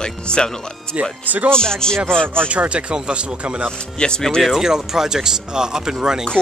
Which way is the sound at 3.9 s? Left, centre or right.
Left.